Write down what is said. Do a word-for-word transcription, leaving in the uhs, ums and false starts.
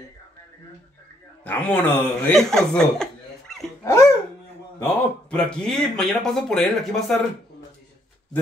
Vámonos, hijos. Ah. No, pero aquí mañana paso por él. Aquí va a estar.